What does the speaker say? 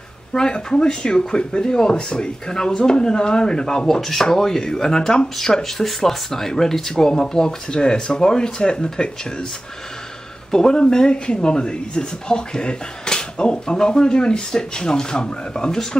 Right, I promised you a quick video this week and I was umming and ahhing about what to show you, and I damp stretched this last night, ready to go on my blog today, so I've already taken the pictures. But when I'm making one of these, it's a pocket. Oh, I'm not going to do any stitching on camera, but I'm just going